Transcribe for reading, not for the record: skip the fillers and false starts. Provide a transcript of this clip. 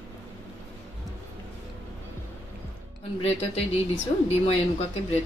ব্ৰেডতে দি দিছোঁ, দি মই এনেকুৱাকৈ ব্ৰেড।